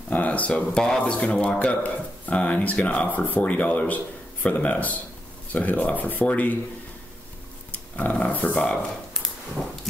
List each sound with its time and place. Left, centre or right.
0.1 s speech: centre
7.7 s speech: centre